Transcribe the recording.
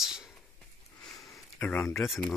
Around Rethymnon.